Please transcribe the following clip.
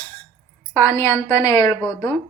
ಪಾನೀಯ ಅಂತಲೇ ಹೇಳ್ಬೋದು.